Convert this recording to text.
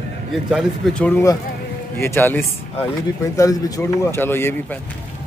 ये 40 पे छोड़ूंगा। ये 40? हाँ, ये भी 45 पे छोड़ूंगा। चलो ये भी।